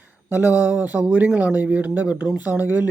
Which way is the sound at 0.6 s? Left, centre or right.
Centre.